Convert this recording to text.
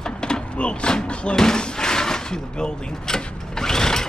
A little too close to the building.